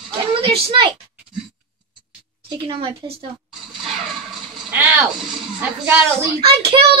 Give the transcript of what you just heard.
Get him with your snipe. Taking on my pistol. Ow! I forgot to leave. I killed